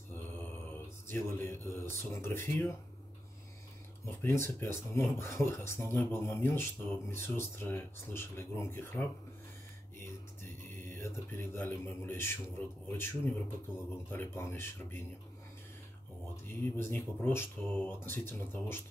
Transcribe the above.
Сделали сонографию, но в принципе основной был момент, что медсестры слышали громкий храп, и это передали моему лечащему врачу, невропатологу Наталье Павловне Щербине. Вот. И возник вопрос, что относительно того, что